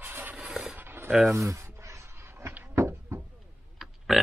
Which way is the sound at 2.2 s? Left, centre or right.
Right.